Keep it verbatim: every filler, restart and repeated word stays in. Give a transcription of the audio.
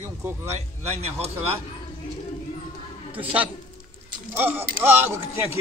Um coco lá, lá em minha roça lá. Tu sabe, ó, ó a água que tem aqui.